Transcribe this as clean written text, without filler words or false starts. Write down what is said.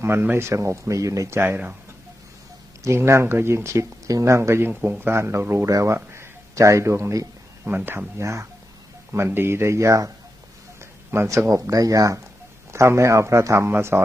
มันไม่สงบมีอยู่ในใจเรา ยิ่งนั่งก็ยิ่งคิด ยิ่งนั่งก็ยิ่งฟุ้งซ่านเรารู้แล้วว่า ใจดวงนี้มันทำยาก มันดีได้ยาก มันสงบได้ยาก ถ้าไม่เอาพระธรรมมาสอน